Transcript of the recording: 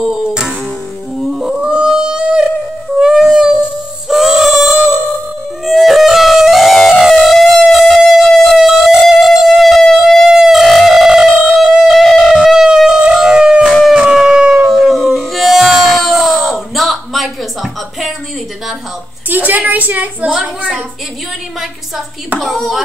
No! Not Microsoft. Apparently, they did not help. D-Generation X loves One word. Microsoft. If you any Microsoft people are